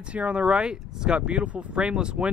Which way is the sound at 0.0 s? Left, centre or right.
Centre.